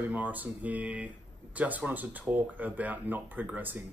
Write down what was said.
Morrison here. Just wanted to talk about not progressing.